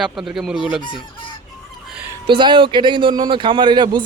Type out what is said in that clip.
আপনাদেরকে মুরগিগুলো দিছি। তো যাই হোক, এটা কিন্তু অন্য অন্য খামারিরা বুঝ।